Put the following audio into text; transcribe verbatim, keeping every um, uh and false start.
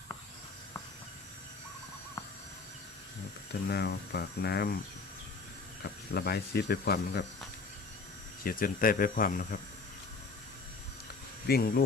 พัฒนาปากน้ำ ครับระบายสีไปความนะครับ เขียนเส้นใต้ไปความนะครับ วิ่งลู